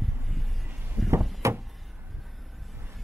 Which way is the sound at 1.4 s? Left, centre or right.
Right.